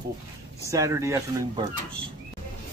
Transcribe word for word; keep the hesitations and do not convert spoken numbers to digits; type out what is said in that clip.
Saturday afternoon burgers.